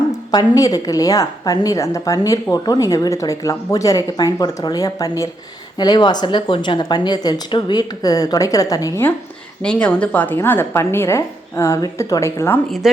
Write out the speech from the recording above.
பன்னீர் இருக்குது இல்லையா, பன்னீர், அந்த பன்னீர் போட்டும் நீங்கள் வீடு துடைக்கலாம். பூஜை அறைக்கு பயன்படுத்துகிறோம் இல்லையா பன்னீர், நிலைவாசலில் கொஞ்சம் அந்த பன்னீரை தெளிச்சுட்டு வீட்டுக்கு துடைக்கிற தண்ணியையும் நீங்கள் வந்து பார்த்திங்கன்னா அந்த பன்னீரை விட்டு துடைக்கலாம். இதை.